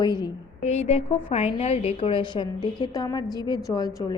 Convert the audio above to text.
তৈরি। এই দেখো ফাইনাল ডেকোরেশন, দেখে তো আমার জিভে জল চলে।